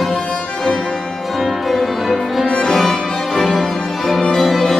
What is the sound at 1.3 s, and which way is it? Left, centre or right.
Music, centre.